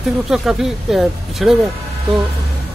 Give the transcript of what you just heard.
आर्थिक रूप से काफ़ी पिछड़े हुए हैं, तो।